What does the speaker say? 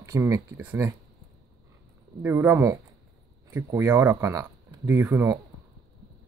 金メッキですね。で、裏も結構柔らかなリーフの。